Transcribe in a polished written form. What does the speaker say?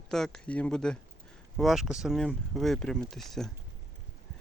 Так, їм буде важко самим випрямитися.